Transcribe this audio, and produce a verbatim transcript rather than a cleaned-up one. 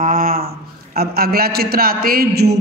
अब अगला चित्र आते हैं जू।